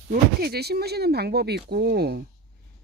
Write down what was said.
요렇게 이제 심으시는 방법이 있고.